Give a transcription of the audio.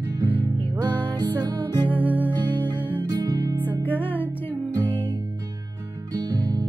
You are so good, so good to me.